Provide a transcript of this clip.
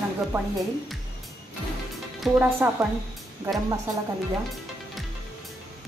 रंग पण येईल. थोडासा आपण गरम मसाला घालूया.